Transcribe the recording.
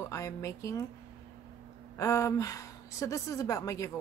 I am making. So this is about my giveaway.